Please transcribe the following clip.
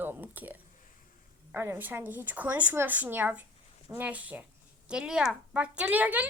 Ki. Oğlum sen de hiç konuşmuyorsun ya. Neyse. Geliyor. Bak geliyor geliyor.